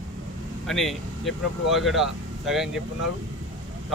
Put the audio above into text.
అని చెప్పినప్పుడు వారు కూడా సరే అని చెప్పున్నారు.